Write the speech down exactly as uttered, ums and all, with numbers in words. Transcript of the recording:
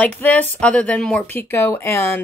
Like this, other than Morpeko and